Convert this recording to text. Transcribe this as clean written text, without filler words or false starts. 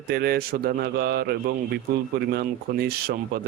তেলের শোধনাগার এবং বিপুল পরিমাণ খনিজ সম্পদের।